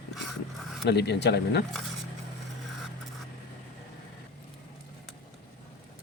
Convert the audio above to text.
လက်လေးပြန်ကြက်လိုက်မယ်နော်။